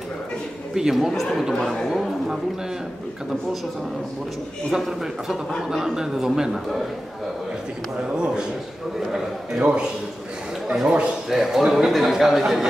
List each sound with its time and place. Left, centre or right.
0.7 s a man's voice: centre
1.1 s a man's voice: centre
4.6 s a man's voice: centre
9.1 s a man's voice: centre
11.2 s a man's voice: centre